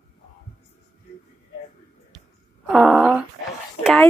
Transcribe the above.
Aw. Guys.